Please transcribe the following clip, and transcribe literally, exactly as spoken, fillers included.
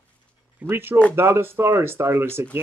Retro Dallas Stars, Tyler Seguin.